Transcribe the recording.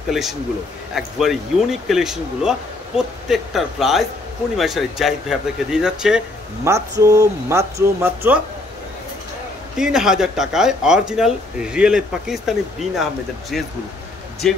কালেকশনগুলো, একবারে ইউনিক কালেকশনগুলো, প্রত্যেকটার প্রাইস পূর্ণিমা শাড়ি জাহিদ ভাই আপনাকে দিয়ে যাচ্ছে মাত্র মাত্র মাত্র 3000 টাকায় অরিজিনাল রিয়েল পাকিস্তানি বিন আহমেদের ড্রেসগুলো।